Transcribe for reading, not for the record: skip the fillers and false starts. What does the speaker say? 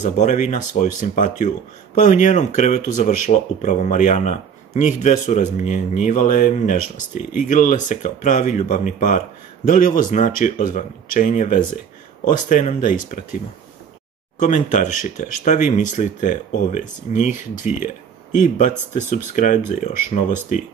Zaboravi na svoju simpatiju, pa je u njenom krevetu završila upravo Marijana. Njih dve su razmjenjivale nežnosti i grlile se kao pravi ljubavni par. Da li ovo znači ozvaničenje veze? Ostaje nam da ispratimo. Komentarišite šta vi mislite o vezi njih dvije i bacite subscribe za još novosti.